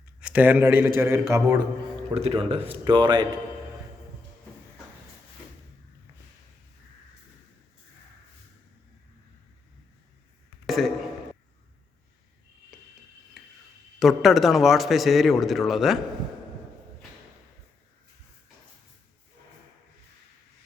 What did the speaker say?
സ്റ്റെയറിന്റെ അടിയിൽ ചെറിയൊരു കബോർഡ് കൊടുത്തിട്ടുണ്ട് സ്റ്റോറായിട്ട്. തൊട്ടടുത്താണ് water space area കൊടുത്തിട്ടുള്ളത്.